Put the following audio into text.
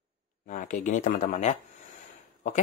Nah, kayak gini teman-teman ya. Oke,